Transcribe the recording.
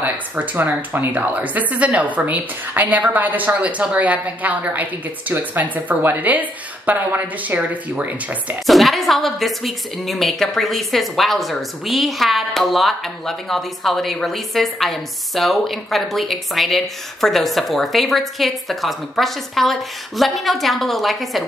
For $220. This is a no for me. I never buy the Charlotte Tilbury Advent Calendar. I think it's too expensive for what it is, but I wanted to share it if you were interested. So that is all of this week's new makeup releases. Wowzers, we had a lot. I'm loving all these holiday releases. I am so incredibly excited for those Sephora Favorites kits, the Cosmic Brushes palette. Let me know down below, like I said,